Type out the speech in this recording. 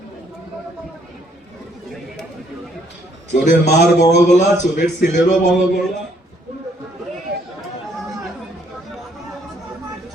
চোরের মার বড় গলা, চোরের ছেলেরও বড় গলা।